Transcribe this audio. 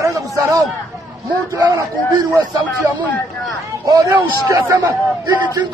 Anaweza kusarau mtu leo anakuhubiri wewe sauti ya Mungu. Ole ushikie sema hiki.